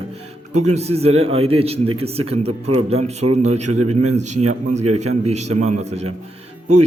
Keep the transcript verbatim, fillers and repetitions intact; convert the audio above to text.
Bugün sizlere aile içindeki sıkıntı, problem, sorunları çözebilmeniz için yapmanız gereken bir işlemi anlatacağım. Bu